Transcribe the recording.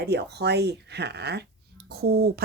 เดี๋ยวค่อยหาคู่